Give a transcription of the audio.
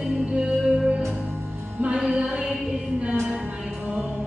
My life is not my own.